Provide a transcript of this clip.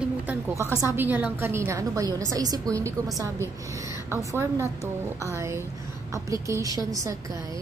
Kalimutan ko, kakasabi niya lang kanina, ano ba yun? Nasa isip ko, hindi ko masabi. Ang form na to ay application sa guys.